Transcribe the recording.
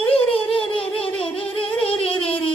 రి రి రి రి రి రి రి రి రి.